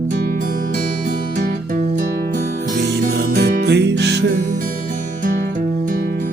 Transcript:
Війна не пише.